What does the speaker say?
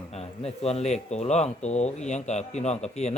ในส่วนเลขตัวร่องตัวอีหยังกับพี่น้องกับพี่